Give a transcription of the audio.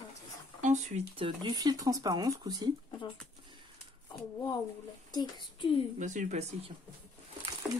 Ensuite, du fil transparent ce coup-ci. Attends. Oh, waouh, la texture. Bah, c'est du plastique. Du